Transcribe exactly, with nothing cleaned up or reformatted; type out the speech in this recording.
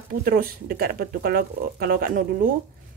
Terus dekat apa tu. Kalau kalau Kak Noh dulu.